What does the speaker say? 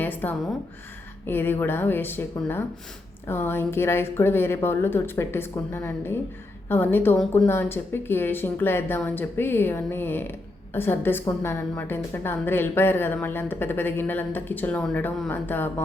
వేస్తాము, ఏది కూడా వేస్ట్ చేయకుండా. ఇంక ఈ రైస్ కూడా వేరే బౌల్లో తుడిచి పెట్టేసుకుంటున్నానండి. అవన్నీ తోముకుందాం అని చెప్పి షింక్లో వేద్దామని చెప్పి ఇవన్నీ సర్దేసుకుంటున్నాను అనమాట. ఎందుకంటే అందరూ వెళ్ళిపోయారు కదా, మళ్ళీ అంత పెద్ద పెద్ద గిన్నెలంతా కిచెన్లో ఉండడం అంత.